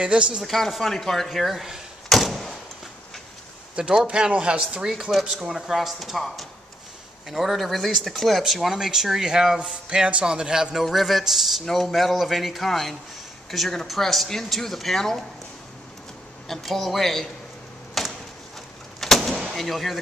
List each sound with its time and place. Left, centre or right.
0.0 s speech: right
0.5 s speech: centre
2.0 s door: centre
3.9 s a man's voice: centre
5.2 s a man's voice: centre
16.4 s speech: centre
18.0 s a sound: centre
18.9 s vehicle: centre